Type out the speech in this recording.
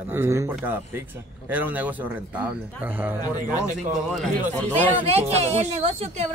Por cada pizza. Era un negocio rentable. Ajá. Por 2, $5. Pero ve que el negocio quebró.